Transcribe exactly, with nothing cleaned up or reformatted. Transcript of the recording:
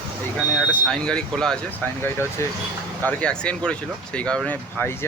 এইখানে একটা সাইন গাড়ি খোলা আছে। সাইন গাড়িটা হচ্ছে কালকে অ্যাক্সিডেন্ট করেছিল, সেই কারণে ভাই যে।